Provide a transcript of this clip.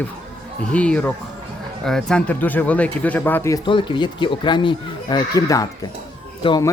Гірок. Центр дуже великий, дуже багато є столиків, є такі окремі кімнатки. То ми